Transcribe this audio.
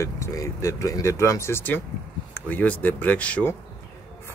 In the drum system, we use the brake shoe.